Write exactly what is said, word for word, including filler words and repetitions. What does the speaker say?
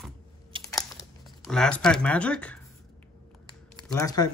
Last pack magic? Last pack.